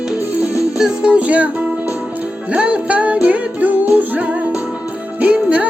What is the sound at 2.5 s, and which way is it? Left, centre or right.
Music, right.